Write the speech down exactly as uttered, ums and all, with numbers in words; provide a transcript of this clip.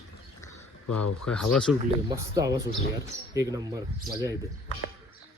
Wow, काय हवा सुटली, मस्त हवा सुटली यार, एक नंबर मजा येते.